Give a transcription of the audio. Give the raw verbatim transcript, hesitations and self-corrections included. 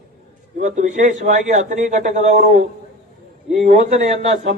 ಇವತ್ತು ವಿಶೇಷವಾಗಿ ಅಥಣಿ ಘಟಕದವರು ಈ ಯೋಜನೆಯನ್ನ.